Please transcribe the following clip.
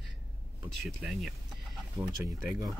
Podświetlenie, włączenie tego.